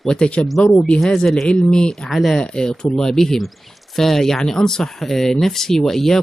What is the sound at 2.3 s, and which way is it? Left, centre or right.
Speech, centre.